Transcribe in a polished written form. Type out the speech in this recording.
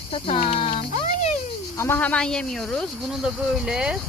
Tatam. Ama hemen yemiyoruz. Bunu da böyle.